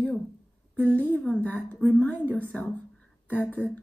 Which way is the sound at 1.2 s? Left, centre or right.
Centre.